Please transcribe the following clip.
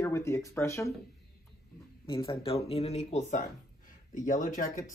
Here with the expression means I don't need an equal sign. The Yellowjacket